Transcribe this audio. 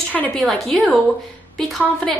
Trying to be like you. Be confident.